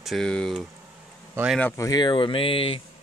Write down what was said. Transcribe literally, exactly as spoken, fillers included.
to line up here with me.